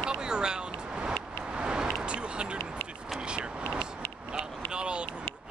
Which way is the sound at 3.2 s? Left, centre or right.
Centre.